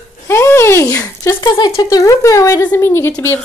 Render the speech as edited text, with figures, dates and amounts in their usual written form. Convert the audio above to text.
Hey, just because I took the root beer away doesn't mean you get to be